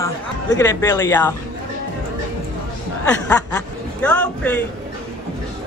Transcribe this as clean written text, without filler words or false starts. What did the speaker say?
Look at that belly, y'all. Go, Pete.